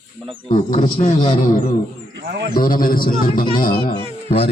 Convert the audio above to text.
మనకు కృష్ణయ్య గారు దూరమైన సందర్భంగా వారి.